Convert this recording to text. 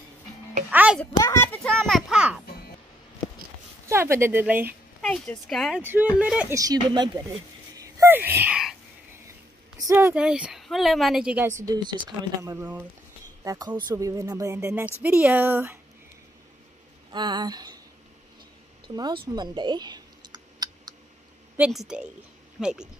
Isaac, what happened to all my pop? Sorry for the delay. I just got into a little issue with my brother. So guys, all I wanted you guys to do is just comment down below. That code will be the number in the next video. Tomorrow's Monday. Wednesday, maybe.